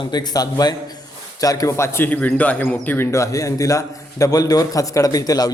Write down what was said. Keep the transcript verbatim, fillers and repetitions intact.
सांगतो, एक सात बाय चार किंवा पाचची ही विंडो आहे, मोठी विंडो आहे आणि तिला डबल डोअर खाच कडापे इथे लावली.